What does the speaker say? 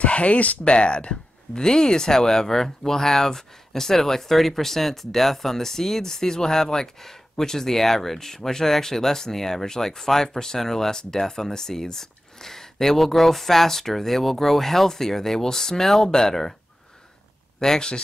taste bad. These, however, will have, instead of like 30% death on the seeds, these will have like, which is the average, which is actually less than the average, like 5% or less death on the seeds. They will grow faster, they will grow healthier, they will smell better. They actually